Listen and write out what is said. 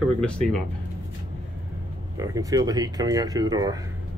We're going to steam up. But I can feel the heat coming out through the door.